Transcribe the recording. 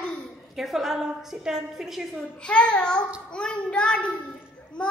Careful, Alo. Sit down. Finish your food. Hello, I'm Daddy.